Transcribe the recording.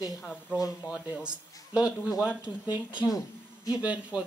They have role models. Lord, we want to thank you even for